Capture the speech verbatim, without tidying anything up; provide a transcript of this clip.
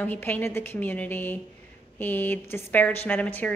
He painted the community. He disparaged metamaterial.